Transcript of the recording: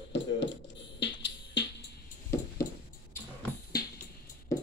Let's do it.